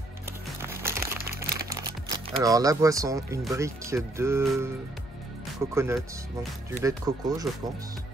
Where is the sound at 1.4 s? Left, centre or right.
Right.